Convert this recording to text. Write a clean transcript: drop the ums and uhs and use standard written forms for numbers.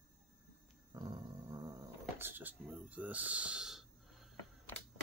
Let's just move this.